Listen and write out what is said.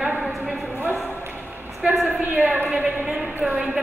Mulțumim frumos! Sper să fie un eveniment.